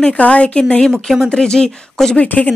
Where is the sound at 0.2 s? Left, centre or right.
Left; by 2.1 s centre.